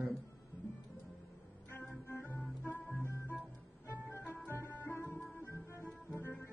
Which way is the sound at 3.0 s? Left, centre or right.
Left.